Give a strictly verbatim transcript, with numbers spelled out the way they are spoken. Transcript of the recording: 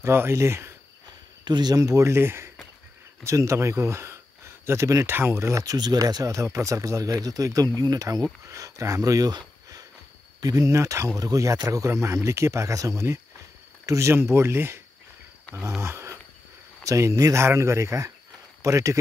र अहिले टुरिज्म बोर्डले जुन तपाईँको जति पनि ठाउँहरूलाई चुज गरेको छ अथवा प्रचार प्रसार गरेको छ, त्यो एकदम न्यून ठाउँ हो। र हाम्रो यो विभिन्न ठाउँहरूको यात्राको क्रममा हामीले के पाएका छौँ भने टुरिज्म बोर्डले चाहिँ निर्धारण गरेका पर्यटकीय।